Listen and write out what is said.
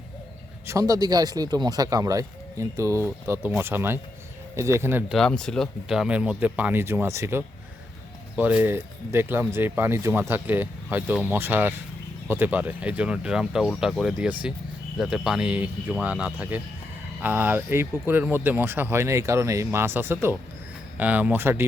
সন্ধ্যার দিকে আসলে একটু মশা কামড়ায়, কিন্তু তত মশা নাই। এই যে এখানে ড্রাম ছিল, ড্রামের মধ্যে পানি জমা ছিল। পরে দেখলাম যে পানি জমা থাকলে হয়তো মশার হতে পারে, এই জন্য ড্রামটা উল্টা করে দিয়েছি যাতে পানি জমা না থাকে। আর এই পুকুরের মধ্যে মশা হয় না এই কারণেই, মাছ আছে তো, মশা ডিম।